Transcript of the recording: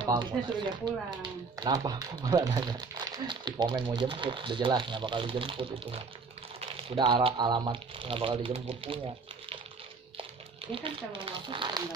Maksudnya suruh dia pulang. Kenapa aku malah nanya? Si Pomen mau jemput, udah jelas nggak bakal dijemput itu mah. Udah arah alamat nggak bakal dijemput punya. Dia kan kalau aku suka nggak.